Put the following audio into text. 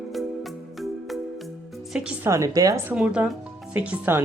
8 tane beyaz hamurdan, 8 tane.